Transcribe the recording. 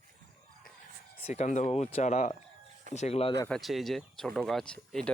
শ্রীকান্তবাবুর চারা যেগুলা দেখাচ্ছে, এই যে ছোট গাছ, এটা।